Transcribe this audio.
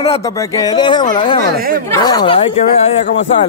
Un rato, porque dejémosla, dejémosla. Dejémosla, hay que ver ahí cómo sale.